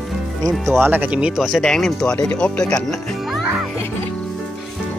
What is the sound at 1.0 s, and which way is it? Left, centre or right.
Speech, right.